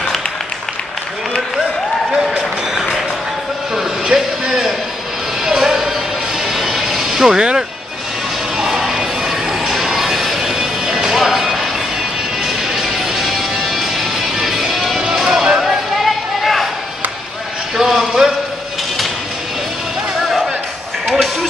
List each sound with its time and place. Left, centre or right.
4.0 s a sound: centre
6.4 s vehicle: centre
8.5 s music: centre
10.4 s music: centre
15.2 s basketball bounce: centre
17.7 s a sound: centre
20.2 s music: centre